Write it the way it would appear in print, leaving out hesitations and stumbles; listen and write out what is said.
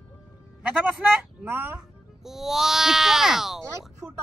ব্যথা পাস না? না। একটু না? এক ফোঁটা।